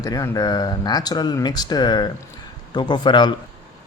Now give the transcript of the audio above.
தெரியும். And natural mixed tocopherol.